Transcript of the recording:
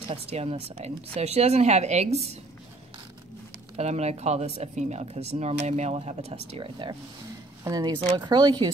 Testy on this side. So she doesn't have eggs, but I'm going to call this a female because normally a male will have a testy right there. And then these little curlicue